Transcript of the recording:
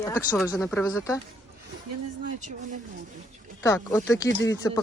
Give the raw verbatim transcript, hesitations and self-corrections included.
А так що, ви вже не привезете? Я не знаю, чи вони будуть. Так, от такі, дивіться.